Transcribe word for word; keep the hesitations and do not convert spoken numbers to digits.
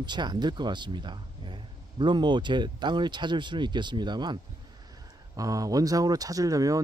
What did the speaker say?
채 안 될 것 같습니다. 예. 물론 뭐 제 땅을 찾을 수는 있겠습니다만, 어, 원상으로 찾으려면.